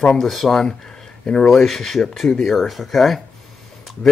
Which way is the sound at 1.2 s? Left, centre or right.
Left.